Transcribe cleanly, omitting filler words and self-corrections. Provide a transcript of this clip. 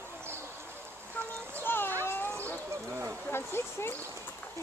Kann ich sehen? Kannst nichts sehen?